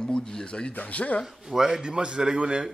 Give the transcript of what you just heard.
Mbudi ezalaki danger, hein? Ouais, dimanche ezalaki wana.